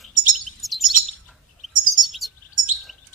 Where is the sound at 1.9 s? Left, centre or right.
Centre.